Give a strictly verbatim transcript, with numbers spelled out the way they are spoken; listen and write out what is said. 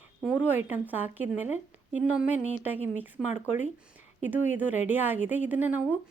ಮೂರು ಐಟಮ್ಸ್ ಹಾಕಿದ ಮೇಲೆ ಇನ್ನೊಮ್ಮೆ ನೀಟಾಗಿ ಮಿಕ್ಸ್ ಮಾಡ್ಕೊಳ್ಳಿ. ಇದು ಇದು ರೆಡಿ ಆಗಿದೆ. ಇದನ್ನು ನಾವು.